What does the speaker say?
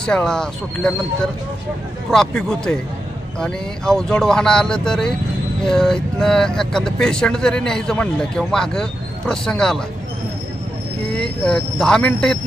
शाळा सुटल्यानंतर ट्रॉफिक होते आणि अवजड वाहनं आलं तरी इथनं एखादं पेशंट जरी न्यायचं म्हणलं किंवा मागं प्रसंग आला की 10 मिनटं इथनं.